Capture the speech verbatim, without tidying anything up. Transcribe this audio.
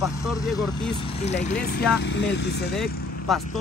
Pastor Diego Ortiz y la Iglesia Melquisedec, Pastor.